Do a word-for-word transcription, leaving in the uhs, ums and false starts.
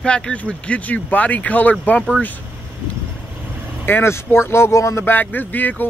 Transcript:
Package which gives you body colored bumpers and a sport logo on the back. This vehicle